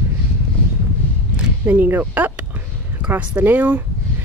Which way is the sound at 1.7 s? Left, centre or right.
Right.